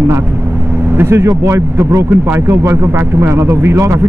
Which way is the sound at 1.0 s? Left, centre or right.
Right.